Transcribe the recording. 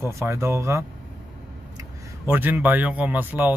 फ़ायदा होगा। और जिन भाइयों को मसला।